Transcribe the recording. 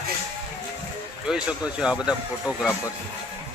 જોઈ શકો છો, આ બધા ફોટોગ્રાફર છે.